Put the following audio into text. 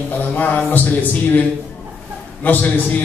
Panamá, no se decide. No se decide.